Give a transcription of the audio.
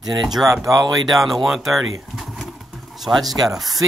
Then it dropped all the way down to 130. So I just gotta